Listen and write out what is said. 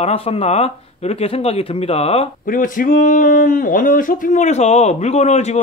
않았었나 이렇게 생각이 듭니다. 그리고 지금 어느 쇼핑몰에서 물건을 지금